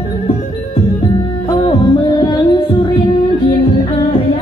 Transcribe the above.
โอ้เมืองสุรินทร์ถิ่นอารย